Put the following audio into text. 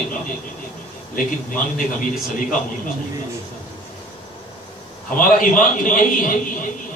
देगा, लेकिन मांगने का भी एक सलीका होना चाहिए। हमारा ईमान तो यही है।